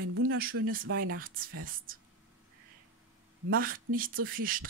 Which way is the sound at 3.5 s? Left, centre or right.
Right.